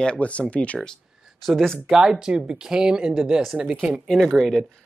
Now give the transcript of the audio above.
It with some features. So this guide tube became into this, and it became integrated.